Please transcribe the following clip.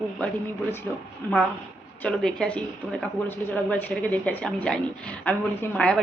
বা রিমি বলেছিল, মা চলো দেখে আসি। তোমাদের কাকু বলেছিলো চলো একবার ছেলেটাকে দেখে আসি, আমি যাইনি। আমি বলেছি মায়া।